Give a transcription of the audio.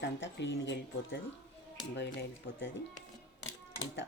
అంతా క్లీన్గా వెళ్ళిపోతుంది. ఇంకో ఇలా వెళ్ళిపోతుంది అంతా.